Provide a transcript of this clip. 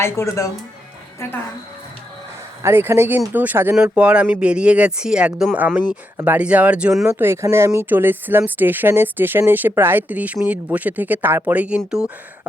By করে দাও, tata. আর এখানে কিন্তু সাজানোর পর আমি বেরিয়ে গেছি একদম আমি বাড়ি যাওয়ার জন্য। তো এখানে আমি চলে এসেছিলাম স্টেশনে। স্টেশনে এসে প্রায় 30 মিনিট বসে থেকে তারপরেই কিন্তু।